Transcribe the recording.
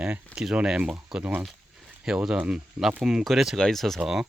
기존에 뭐 그동안 해오던 납품 거래처가 있어서.